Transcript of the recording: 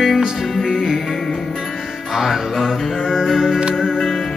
To me, I love her.